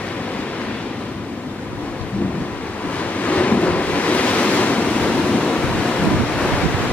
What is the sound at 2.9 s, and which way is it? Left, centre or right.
Waves, left.